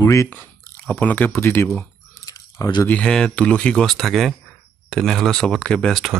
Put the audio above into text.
গুৰিত আপোনালোকে পুতি দিব। আৰু যদিহে তুলসী গছ থাকে, তেনেহ'লে চবতকৈ বেষ্ট হয়।